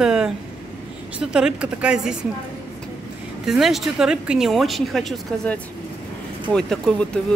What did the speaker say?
Что-то рыбка такая здесь. Ты знаешь, что-то рыбка не очень, хочу сказать. Ой, такой вот.